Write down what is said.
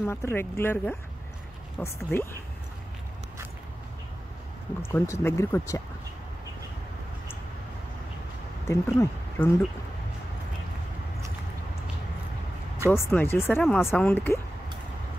మాత్రం రెగ్యులర్గా వస్తుంది. కొంచెం దగ్గరికి వచ్చా, తింటున్నాయి రెండు, చూస్తున్నాయి చూసారా మా సౌండ్కి.